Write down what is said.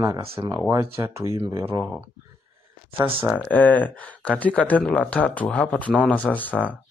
Akasema wacha tuimbe roho. Sasa katika tendo la tatu hapa tunaona sasa.